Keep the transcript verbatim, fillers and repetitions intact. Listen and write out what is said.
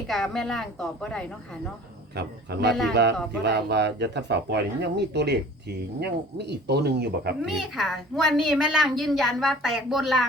ก็แม่ล่างตอบบ่ได้เนาะค่ะเนาะ ครับคันว่าที่ว่าที่ว่าว่าจะทัดฝ่าปล่อยนี่ยังมีตัวเลขที่ยังมีอีกตัวหนึ่งอยู่บ่ครับ มีค่ะงวดนี้แม่ล่างยืนยันว่าแตกบนล่าง